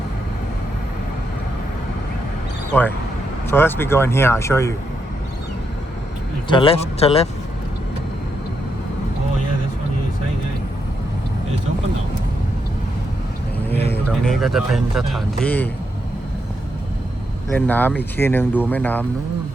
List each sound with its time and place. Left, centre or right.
3.5 s speech: centre
6.5 s speech: centre
13.7 s speech: centre
17.5 s speech: centre